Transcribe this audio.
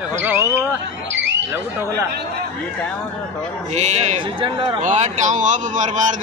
ಹೋಗ ಹೋಗು, ಲಘು ಹೋಗಲ್ಲ ಈ ಟೈಮ್. ಏ, ಒಟ್ ಅವ ಒಬ್ಬ ಬರಬಾರ್ದು.